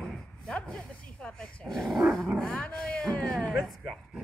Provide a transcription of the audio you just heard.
Dobře drží chlapeček. Ano je. Pecka.